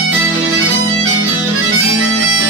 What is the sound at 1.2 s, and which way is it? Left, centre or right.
Music, right.